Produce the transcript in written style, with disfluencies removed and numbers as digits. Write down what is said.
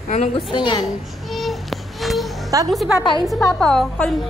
Anong gusto niyan? Tawag mo si Papa. Yun si Papa, oh. Call.